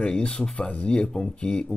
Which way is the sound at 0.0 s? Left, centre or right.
Left.